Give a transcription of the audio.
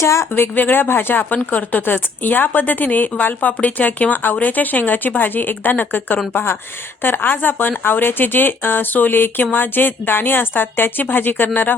वेगवेगळ्या भाज्या आपण करतोच. या पद्धतीने वालपापडीच्या किंवा आवऱ्याच्या शेंगाची भाजी एकदा नक्की करून पहा. तर आज आपण आवऱ्याचे जे सोले किंवा जे दाणे असतात त्याची भाजी करणार आहोत.